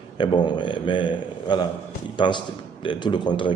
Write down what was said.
Et bon, mais voilà, ils pensent tout le contraire.